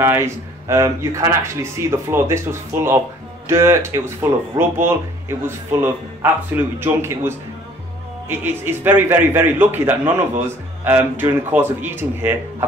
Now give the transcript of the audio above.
You can actually see the floor. This was full of dirt, it was full of rubble, it was full of absolute junk. It's very, very, very lucky that none of us during the course of eating here have